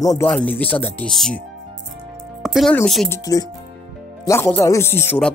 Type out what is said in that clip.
On doit enlever ça dans tes yeux. Appelez le monsieur, dites-le. Là, comme ça, lui aussi saura.